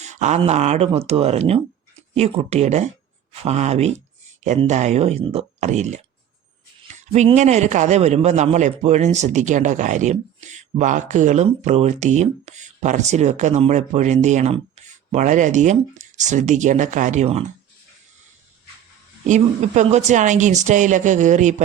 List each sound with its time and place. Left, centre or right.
0.0 s a man's voice: right
19.3 s speech: right